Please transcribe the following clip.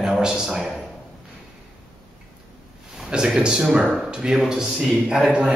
In our society. As a consumer, to be able to see at a glance.